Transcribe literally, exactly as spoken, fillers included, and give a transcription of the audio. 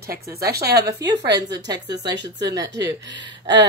Texas. Actually, I have a few friends in Texas I should send that to. Uh,